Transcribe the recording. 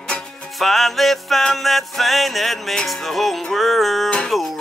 Finally found that thing that makes the whole world go.